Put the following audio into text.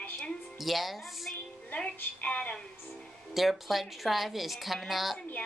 Yes. Lurch Adams. Their pledge drive is coming up.